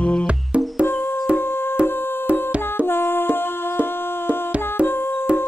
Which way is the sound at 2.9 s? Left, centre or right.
Left.